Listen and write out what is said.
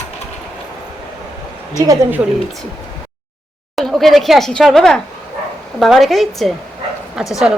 ঠিক আছে, আমি সরিয়ে দিচ্ছি। ওকে রেখে আসি, চল বাবা। বাবা রেখে দিচ্ছে। আচ্ছা চলো।